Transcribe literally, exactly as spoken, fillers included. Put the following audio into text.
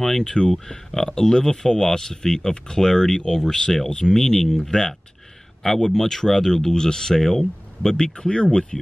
Trying to uh, live a philosophy of clarity over sales, meaning that I would much rather lose a sale, but be clear with you.